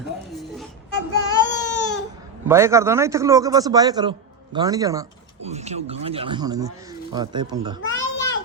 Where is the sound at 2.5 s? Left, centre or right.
Centre.